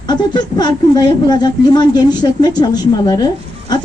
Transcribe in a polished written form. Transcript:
Atatürk Parkı'nda yapılacak liman genişletme çalışmaları.